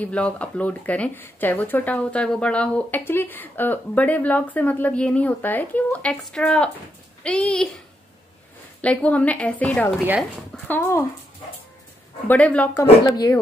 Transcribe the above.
Vlog upload करें, चाहे वो छोटा हो चाहे वो बड़ा हो। एक्चुअली बड़े व्लॉग से मतलब ये नहीं होता है कि वो एक्स्ट्रा लाइक वो हमने ऐसे ही डाल दिया है। हाँ, बड़े व्लॉग का मतलब ये।